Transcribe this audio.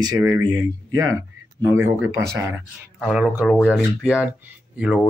Se ve bien. Ya, no dejo que pasara. Ahora lo que lo voy a limpiar y lo voy